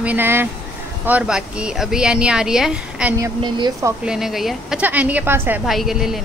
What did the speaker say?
है। और बाकी अभी एनी आ रही है, एनी अपने लिए फ्रॉक लेने गई है। अच्छा एनी के पास है, भाई के लिए लेने।